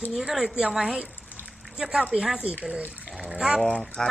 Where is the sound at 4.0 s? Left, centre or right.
Centre.